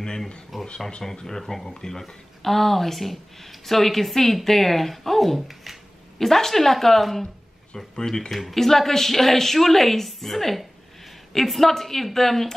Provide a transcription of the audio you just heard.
Name of Samsung's earphone company, like. Oh, I see. So you can see it there. Oh, it's actually like It's like braided cable. It's like a shoelace, isn't it? It's not if the.